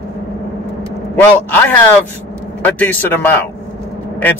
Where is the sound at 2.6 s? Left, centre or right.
Centre.